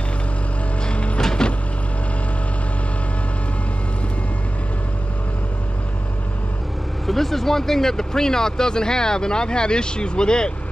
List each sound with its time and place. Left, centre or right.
0.8 s music: left
7.1 s speech: centre; by 10.5 s left